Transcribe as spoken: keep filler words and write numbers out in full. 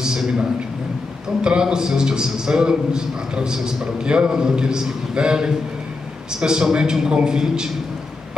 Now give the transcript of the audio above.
Seminário, né? Então traga os seus diocesanos, traga os seus paroquianos, aqueles que puderem, especialmente um convite.